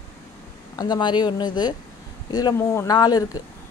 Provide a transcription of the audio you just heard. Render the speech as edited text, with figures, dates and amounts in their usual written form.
அந்த மாதிரி ஒன்று இது. இதில் 4 இருக்குது.